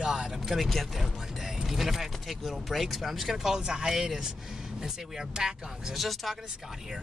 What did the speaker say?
God, I'm gonna get there one day, even if I have to take little breaks, but I'm just gonna call this a hiatus and say we are back on, because I was just talking to Scott here.